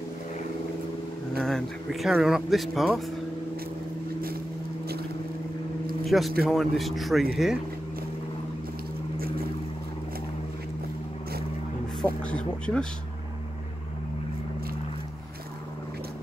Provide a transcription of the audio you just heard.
And we carry on up this path, just behind this tree here. And the fox is watching us.